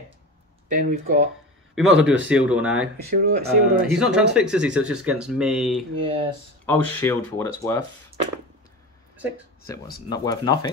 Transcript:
Then we've got... We might as well do a Isildur now. Isildur. He's not transfixed, is he? So it's just against me. Yes. I'll shield for what it's worth. 6. So it was not worth nothing.